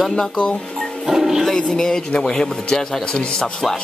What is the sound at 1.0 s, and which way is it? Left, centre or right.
Dog, centre.